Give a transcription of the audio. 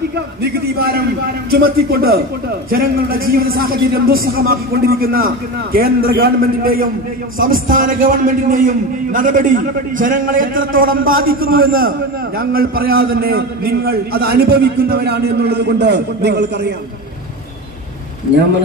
നികുതി ഭാരം ചുമത്തിക്കൊണ്ട് ജനങ്ങളുടെ ജീവിത സാഹചര്യം ദുസ്സഹമാക്കിക്കൊണ്ടിരിക്കുന്ന കേന്ദ്ര ഗവൺമെന്റിന്റെയും സംസ്ഥാന ഗവൺമെന്റിന്റെയും നടപടി ജനങ്ങളെ എത്രത്തോളം ബാധിക്കുന്നുവെന്ന് ഞങ്ങൾ പറയാതെ തന്നെ നിങ്ങൾ അത് അനുഭവിക്കുന്നവരാണ് എന്നുള്ളത് കൊണ്ട് നിങ്ങൾക്കറിയാം. ഞാൻ.